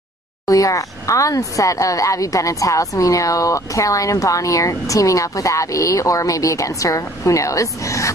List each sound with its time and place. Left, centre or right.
0.5 s speech: left